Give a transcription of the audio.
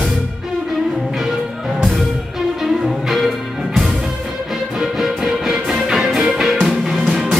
(no speech)